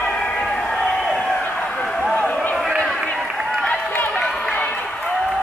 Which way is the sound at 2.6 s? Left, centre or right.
Centre.